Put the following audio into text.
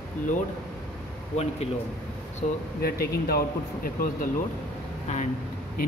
Load 1 kilo ohm. So we are taking the output across the load, and in